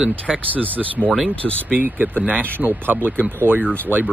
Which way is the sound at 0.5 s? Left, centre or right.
Right.